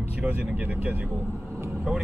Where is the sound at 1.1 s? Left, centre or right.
Right.